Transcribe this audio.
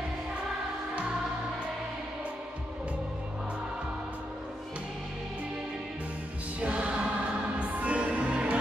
相思。